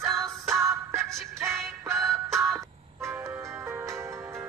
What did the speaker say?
So soft that you can't rub off.